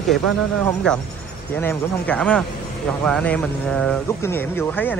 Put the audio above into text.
Kịp á, nó không gần thì anh em cũng thông cảm ha. Hoặc là anh em mình rút kinh nghiệm, dù thấy anh.